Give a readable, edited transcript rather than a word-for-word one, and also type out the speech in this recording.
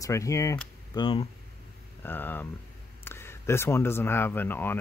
It's right here, boom. This one doesn't have an on